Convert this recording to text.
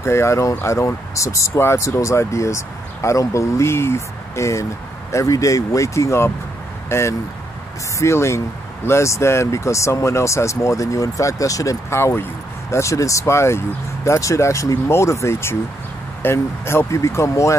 Okay, I don't subscribe to those ideas. I don't believe in every day waking up and feeling less than because someone else has more than you. In fact, that should empower you. That should inspire you. That should actually motivate you and help you become more.